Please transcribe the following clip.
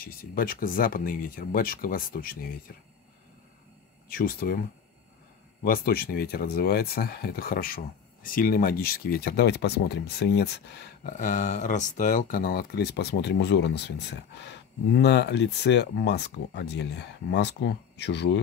Чистить. Батюшка, западный ветер, батюшка, восточный ветер. Чувствуем. Восточный ветер отзывается, это хорошо. Сильный магический ветер. Давайте посмотрим. Свинец растаял, канал открылись, посмотрим узоры на свинце. На лице маску одели. Маску чужую.